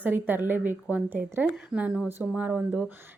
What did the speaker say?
ತರಲೇಬೇಕು ಅಂತ ಇದ್ದರೆ ನಾನು ಸುಮಾರು ಒಂದು.